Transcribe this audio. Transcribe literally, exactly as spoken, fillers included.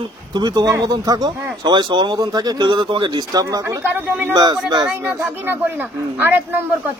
তুমি তোমার মতন থাকো, হ্যাঁ। সবাই সবার মতন থাকে, কেউ যাতে তোমাকে ডিস্টার্ব না করে। আমি কারো জমিনের উপরে ব্যাস, ব্যাস, ব্যাস। দাঁড়াই না, থাকি না, করি না। আর এক নম্বর কথা।